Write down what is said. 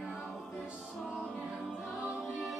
Out this song and I'll be.